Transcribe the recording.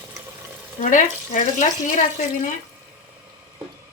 ನೋಡಿ, 2 ಗ್ಲಾಸ್ ನೀರು ಹಾಕ್ತಾಯಿದ್ದೀನಿ.